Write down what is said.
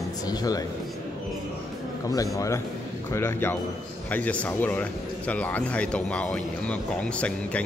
子出嚟。咁另外咧，佢咧又喺隻手嗰度咧就懶係道貌岸然咁啊講聖經。